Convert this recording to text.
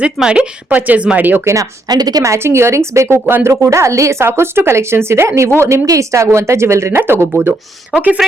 Visit ಮಾಡಿ purchase ಮಾಡಿ, ಓಕೆನಾ? ಅಂಡ್ ಇದಕ್ಕೆ ಮ್ಯಾಚಿಂಗ್ ಇಯರಿಂಗ್ಸ್ ಬೇಕು ಅಂದ್ರೂ ಕೂಡ ಅಲ್ಲಿ ಸಾಕಷ್ಟು ಕಲೆಕ್ಷನ್ಸ್ ಇದೆ. ನೀವು ನಿಮ್ಗೆ ಇಷ್ಟ ಆಗುವಂತ ಜ್ಯುವೆಲ್ರಿನ ತಗೋಬಹುದು. ಓಕೆ.